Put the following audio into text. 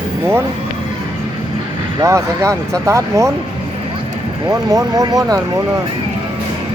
หมุน รอสัญญาณสตาร์ทหมุน หมุนหมุนหมุนหมุนอ่ะหมุน